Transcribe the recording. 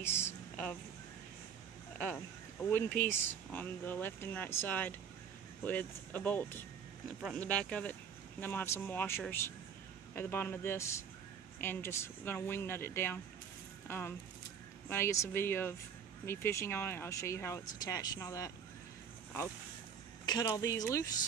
Of a wooden piece on the left and right side with a bolt in the front and the back of it, and then I'll have some washers at the bottom of this, and just gonna wingnut it down. When I get some video of me fishing on it, I'll show you how it's attached and all that. I'll cut all these loose.